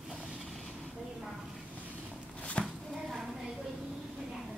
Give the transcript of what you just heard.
可以吗？现在咱们可以规定一天两个。